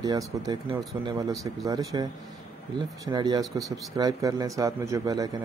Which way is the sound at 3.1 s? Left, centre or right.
Centre.